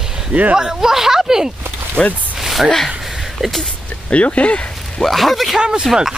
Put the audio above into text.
Yeah. What happened? Are you okay? How did the camera survive?